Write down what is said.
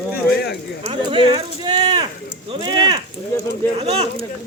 સારું છે, સારું છે.